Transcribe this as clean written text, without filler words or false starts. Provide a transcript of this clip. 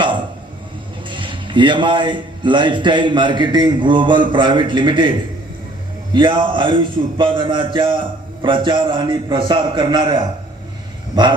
MI Lifestyle Marketing Global Private Limited या आयुष उत्पादनाच्या प्रचार आणि प्रसार करणाऱ्या.